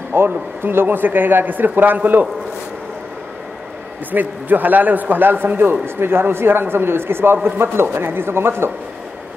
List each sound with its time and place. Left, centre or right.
0.1 s a man's voice: right
4.1 s a man's voice: right